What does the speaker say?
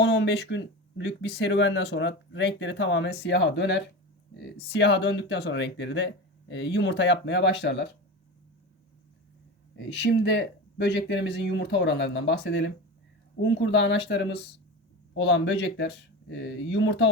10-15 günlük bir serüvenden sonra renkleri tamamen siyaha döner. Siyaha döndükten sonra renkleri de yumurta yapmaya başlarlar. Şimdi böceklerimizin yumurta oranlarından bahsedelim. Un kurdu anaçlarımız olan böcekler yumurta